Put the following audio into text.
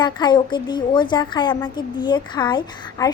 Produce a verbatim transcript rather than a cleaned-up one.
খায় ওকে দিই, ও যা খায় আমাকে দিয়ে খায়। আর।